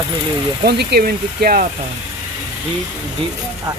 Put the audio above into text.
निकली हुई है। कौन सी केबिन थी, क्या था? डी।